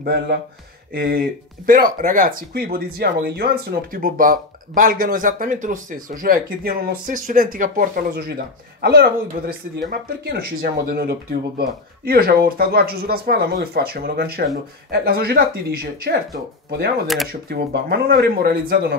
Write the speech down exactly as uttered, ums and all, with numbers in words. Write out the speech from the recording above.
Bella. E... Però ragazzi, qui ipotizziamo che Johansson e Optiboba valgano esattamente lo stesso, cioè che diano lo stesso identico apporto alla società. Allora voi potreste dire: ma perché non ci siamo tenuti Optiboba? Io c'avevo il tatuaggio sulla spalla, ma che faccio? Me lo cancello? Eh, la società ti dice: certo, potevamo tenerci Optiboba, ma non avremmo realizzato una